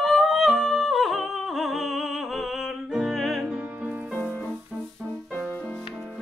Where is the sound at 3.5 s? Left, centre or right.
Centre.